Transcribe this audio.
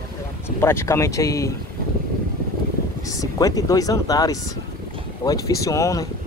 São praticamente aí 52 andares. É o edifício On, né?